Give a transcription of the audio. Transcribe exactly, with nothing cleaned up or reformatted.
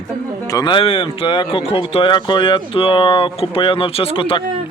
To nevím, to jako, to jako je to kupujeno v Česku tak.